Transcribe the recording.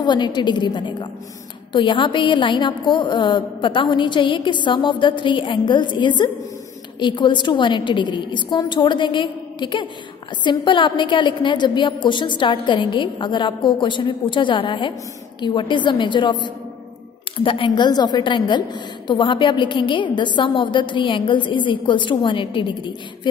180 degree बनेगा। तो यहाँ पे ये लाइन आपको पता होनी चाहिए कि sum of the three angles is equals to 180 degree. इसको हम छोड़ देंगे, ठीक है। सिंपल आपने क्या लिखना है, जब भी आप क्वेश्चन स्टार्ट करेंगे, अगर आपको क्वेश्चन में पूछा जा रहा है कि what is the measure of the angles of a triangle, तो वहां पे आप लिखेंगे the sum of the three angles is equals to 180 degree. फिर